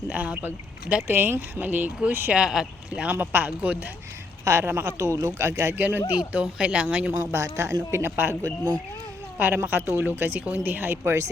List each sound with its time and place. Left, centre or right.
0.1 s speech: right
1.0 s speech: right
2.3 s speech: centre
3.0 s speech: right
4.4 s speech: right
4.8 s speech: right
5.7 s speech: right
6.1 s speech: centre
7.1 s speech: right
7.3 s speech: right
7.9 s speech: right
8.4 s speech: right
9.4 s speech: right